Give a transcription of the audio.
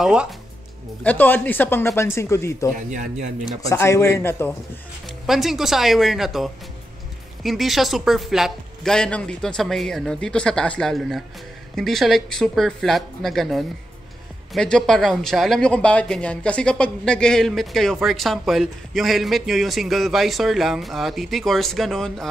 Awa. Ito, isa pang napansin ko dito. Yan. May napansin sa eyewear na to. Pansin ko sa eyewear na to, hindi siya super flat gaya ng dito sa may ano, dito sa taas lalo na. Hindi siya like super flat na ganun. Medyo pa-round siya. Alam niyo kung bakit ganyan? Kasi kapag nag-helmet kayo, for example, yung helmet nyo, yung single visor lang, TT course, ganun,